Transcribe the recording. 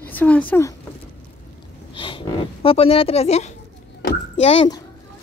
Suban, suban. Voy a poner atrás, ¿ya? Y adentro.